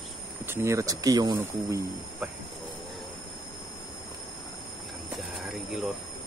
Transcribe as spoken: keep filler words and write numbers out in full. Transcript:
Jenenge rezeki yo ngono kuwi. Peh, lur. Pirang jari iki, lur.